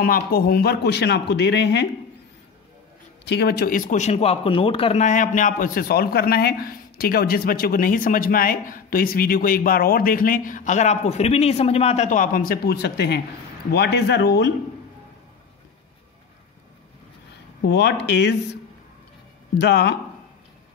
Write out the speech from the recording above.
हम आपको homework question आपको दे रहे हैं, ठीक है बच्चों। इस क्वेश्चन को आपको नोट करना है, अपने आप इसे सॉल्व करना है, ठीक है। और जिस बच्चे को नहीं समझ में आए तो इस वीडियो को एक बार और देख लें। अगर आपको फिर भी नहीं समझ में आता तो आप हमसे पूछ सकते हैं। What is the role, what is the